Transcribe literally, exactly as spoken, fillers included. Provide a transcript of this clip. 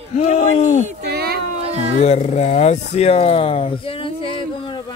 Qué bonito. Gracias. Yo no sé cómo lo van.